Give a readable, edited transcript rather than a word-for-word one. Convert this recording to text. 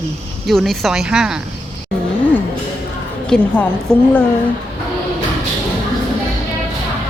อยู่ในซอย5กลิ่นหอมฟุ้งเลย